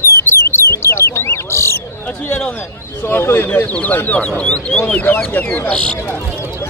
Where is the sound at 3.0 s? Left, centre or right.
Left.